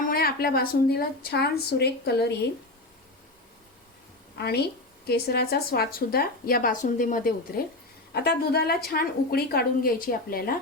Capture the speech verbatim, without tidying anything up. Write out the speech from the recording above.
त्यामुळे आपल्या बासुंदीला छान सुरेख कलर येईल आणि केसराचा स्वाद सुद्धा या बासुंदीमध्ये उतरेल. आता दुधाला छान उकळी काढून घ्यायची आपल्याला.